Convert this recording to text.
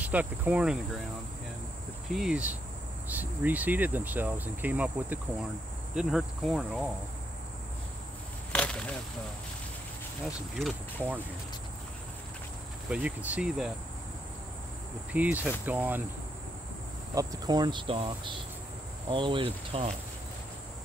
Stuck the corn in the ground, and the peas reseeded themselves and came up with the corn. Didn't hurt the corn at all. In fact, I have some beautiful corn here. But you can see that the peas have gone up the corn stalks all the way to the top.